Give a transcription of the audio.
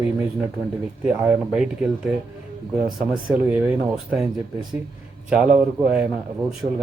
Image ఉన్నటువంటి వ్యక్తి. ఆయన బయటికి వెళ్తే సమస్యలు ఏవైనా వస్తాయని చెప్పేసి చాలా వరకు ఆయన రోడ్ షోలు.